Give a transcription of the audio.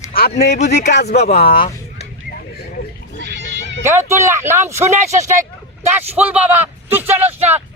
আপনি এই বুঝি কাজ বাবা? কেন তুই নাম শুনে আসিস নাই? কাশফুল বাবা তুই জানোস না?